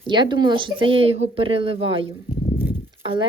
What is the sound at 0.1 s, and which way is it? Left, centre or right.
Speech, centre.